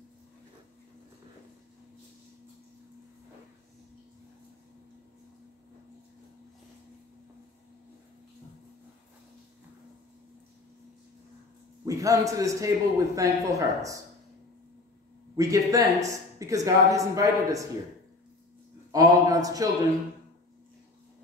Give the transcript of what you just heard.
We come to this table with thankful hearts. We give thanks because God has invited us here. All God's children.